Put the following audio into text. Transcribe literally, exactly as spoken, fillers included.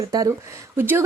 పెడతారు. ఉద్యోగ.